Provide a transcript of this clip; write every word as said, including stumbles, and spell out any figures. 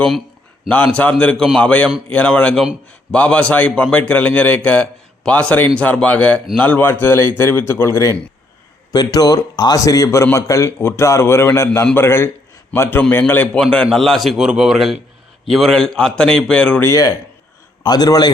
நான் சார்ந்திருக்கும் அபயம் என வழங்கும் பாபா சாஹிப் அம்பேத்கர் இளைஞர் இயக்க பாசறையின் சார்பாக நல்வாழ்த்துதலை தெரிவித்துக் கொள்கிறேன். பெற்றோர், ஆசிரிய பெருமக்கள், உற்றார் உறவினர், நண்பர்கள் மற்றும் எங்களைப் போன்ற நல்லாசி கூறுபவர்கள், இவர்கள் அத்தனை பேருடைய அதிர்வலை.